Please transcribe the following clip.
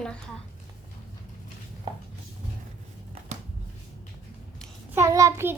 นะคะ สำหรับคลิป